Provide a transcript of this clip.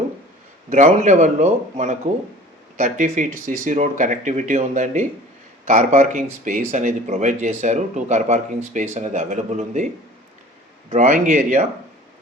Ground లెవెల్లో మనకు 30 feet CC road connectivity ఉందండి. Car parking space అనేది ప్రొవైడ్ చేశారు. Two car parking space అనేది అవైలబుల్ ఉంది. Drawing area.